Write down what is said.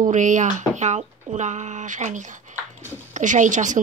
Ia, ia una așa mică. Că și aici sunt.